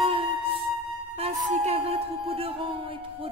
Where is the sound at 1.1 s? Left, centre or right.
Centre.